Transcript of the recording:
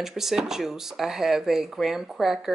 100% juice. I have a graham cracker.